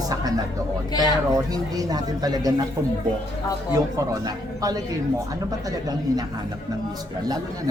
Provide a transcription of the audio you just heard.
Isa ka na doon. Pero hindi natin talaga natumbok yung corona. Palagay mo, ano ba talaga ang hinahanap ng Miss Grand? Lalo na.